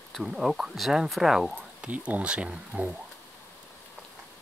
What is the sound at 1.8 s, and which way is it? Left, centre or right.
Speech, centre.